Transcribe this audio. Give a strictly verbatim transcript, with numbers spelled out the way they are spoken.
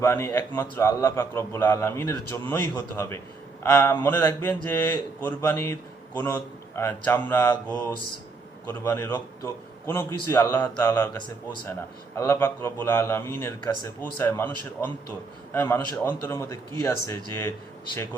কোরবানি একমাত্র আল্লাহ পাক রাব্বুল আলামিনের জন্যই হতে হবে। মনে রাখবেন যে কোরবানির কোনো চামড়া, গোস, কোরবানির রক্ত কোনো কিছুই আল্লাহ তাআলার কাছে পৌঁছায় না। আল্লাহ পাক রাব্বুল আলামিনের কাছে পৌঁছায় মানুষের অন্তর। হ্যাঁ, মানুষের অন্তরের মধ্যে কি আছে যে সে।